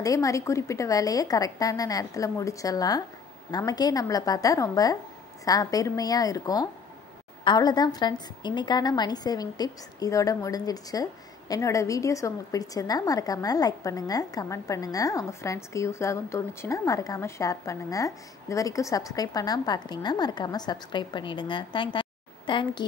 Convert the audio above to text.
அதே மாதிரி குறிப்பிட்ட வேலையை கரெக்டான நேரத்தில் முடிச்சிடலாம். நமக்கே நம்மளை பார்த்தா ரொம்ப பெருமையாக இருக்கும். அவ்வளோதான் ஃப்ரெண்ட்ஸ், இன்றைக்கான மணி சேவிங் டிப்ஸ் இதோட முடிஞ்சிடுச்சு. என்னோடய வீடியோஸ் உங்களுக்கு பிடிச்சிருந்தா மறக்காமல் லைக் பண்ணுங்கள், கமெண்ட் பண்ணுங்கள். உங்கள் ஃப்ரெண்ட்ஸ்க்கு யூஸ் ஆகும்னு தோணுச்சுன்னா மறக்காமல் ஷேர் பண்ணுங்கள். இது வரைக்கும் சப்ஸ்கிரைப் பண்ணாமல் பார்க்குறீங்கன்னா மறக்காமல் சப்ஸ்கிரைப் பண்ணிவிடுங்க. Thank you.